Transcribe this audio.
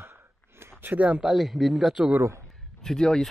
최대한 빨리 민가 쪽으로. 드디어 이